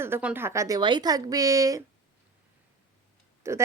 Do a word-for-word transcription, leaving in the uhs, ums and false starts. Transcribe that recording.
ততক্ষণ ঢাকা দেওয়াই থাকবে। তো।